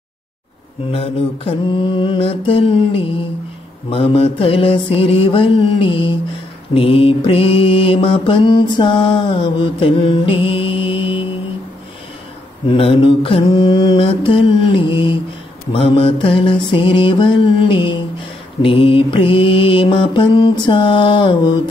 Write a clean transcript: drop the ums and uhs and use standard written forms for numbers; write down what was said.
నను కన్న తల్లి మమతల సిరివల్లి, నీ ప్రేమ పంచావు తల్లి. నను కన్న తల్లి మమతల సిరివల్లి, నీ ప్రేమ పంచావు.